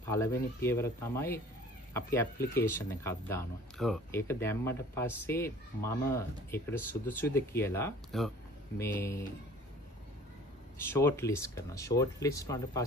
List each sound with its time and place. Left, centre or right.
0.0 s speech: centre
10.8 s speech: centre